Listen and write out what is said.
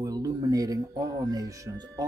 Illuminating all nations,